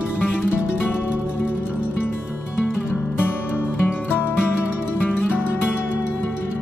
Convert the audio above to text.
(no speech)